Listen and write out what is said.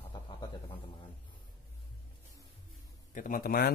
Atap atas ya teman-teman. Oke teman-teman,